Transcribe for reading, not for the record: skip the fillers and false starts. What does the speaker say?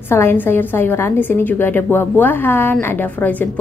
Selain sayur-sayuran, di sini juga ada buah-buahan, ada frozen.